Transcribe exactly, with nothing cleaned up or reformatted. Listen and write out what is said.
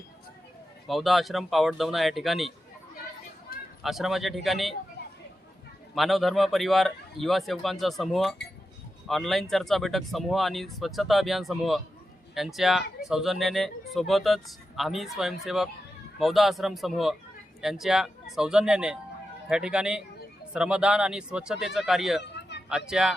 मौदा आश्रम पावडदौना या ठिकाणी आश्रमाच्या ठिकाणी मानवधर्म परिवार युवा सेवकांचा समूह, ऑनलाईन चर्चा बैठक समूह आणि स्वच्छता अभियान समूह यांच्या सौजन्याने, सोबतच आम्ही स्वयंसेवक मौदा आश्रम समूह यांच्या सौजन्याने या ठिकाणी श्रमदान आणि स्वच्छतेचं कार्य आजच्या.